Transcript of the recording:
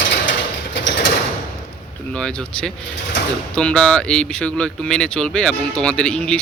একটু নয়েজ হচ্ছে। তো তোমরা এই বিষয়গুলো একটু মেনে চলবে এবং তোমাদের ইংলিশ।